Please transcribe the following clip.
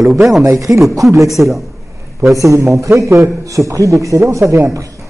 Laubert, on a écrit le coût de l'excellence, pour essayer de montrer que ce prix d'excellence avait un prix.